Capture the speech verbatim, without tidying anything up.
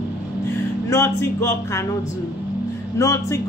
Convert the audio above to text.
Nothing God cannot do. Nothing.